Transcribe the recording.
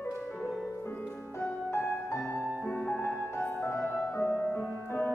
(no speech)